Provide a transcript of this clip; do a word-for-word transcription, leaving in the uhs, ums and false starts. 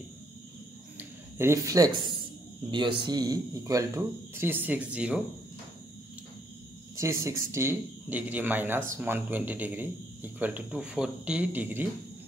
Reflex B O C E equal to three six zero three sixty degree minus one twenty degree equal to two forty degree.